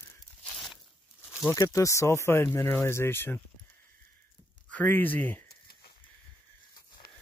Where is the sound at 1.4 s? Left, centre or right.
Left.